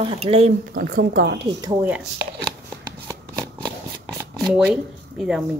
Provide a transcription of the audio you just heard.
Hạt lêm, còn không có thì thôi ạ. Muối, bây giờ mình.